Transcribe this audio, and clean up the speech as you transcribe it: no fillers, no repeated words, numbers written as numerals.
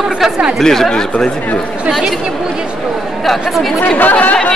Ближе, ближе, подойди, ближе. Что здесь не будет, что... Да, косметики.